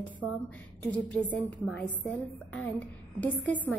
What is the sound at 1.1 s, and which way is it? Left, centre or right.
A woman's voice, centre.